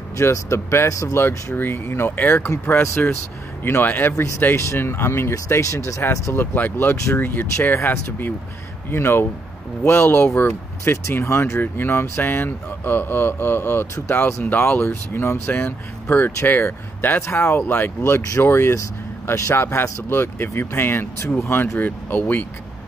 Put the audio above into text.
Just the best of luxury, you know, air compressors, you know, at every station. I mean, your station just has to look like luxury. Your chair has to be, you know, well over 1,500, you know what I'm saying? $2,000, you know what I'm saying, per chair. That's how like luxurious a shop has to look if you're paying 200 a week.